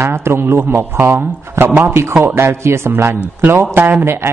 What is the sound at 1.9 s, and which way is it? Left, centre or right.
Speech, right.